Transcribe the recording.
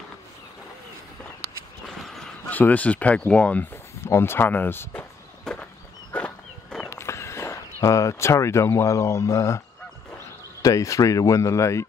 So this is peg 1 on Tanners. Terry done well on day 3 to win the late.